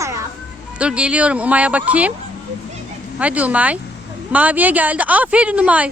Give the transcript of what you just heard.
Dur geliyorum Umay'a bakayım. Hadi Umay. Maviye geldi. Aferin Umay.